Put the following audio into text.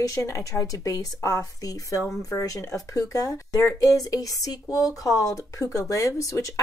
I tried to base off the film version of Pooka. There is a sequel called Pooka Lives, which